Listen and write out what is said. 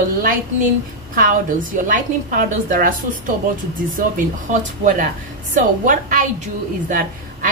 Lightening powders, your lightening powders that are so stubborn to dissolve in hot water. So what I do is that